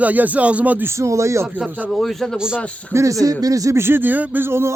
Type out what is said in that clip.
Gelsin ağzıma düşsün olayı yapıyoruz. Tabii. O yüzden de bundan sıkıntı veriyor. Birisi bir şey diyor, biz onu